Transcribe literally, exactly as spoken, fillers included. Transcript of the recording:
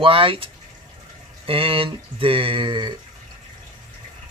White and the.